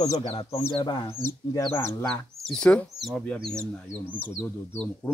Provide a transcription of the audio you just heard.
Ọzọ gara atọ nga ebe a nla. Ise. Na ọ bụ ya bụ ihe nna ya unu, biko dododo unu kwuru.